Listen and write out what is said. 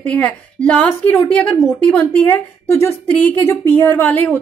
हैं। लास्ट की रोटी अगर मोटी बनती है तो जो स्त्री के जो पीहर वाले होते